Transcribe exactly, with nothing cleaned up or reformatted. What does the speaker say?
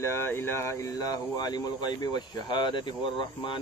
لا إله إلا هو عالم الغيب والشهادة هو الرحمن.